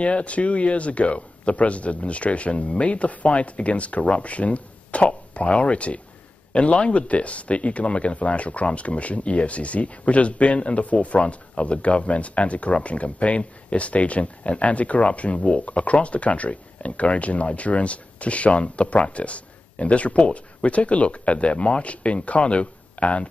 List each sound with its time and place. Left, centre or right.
0.0 s speech: left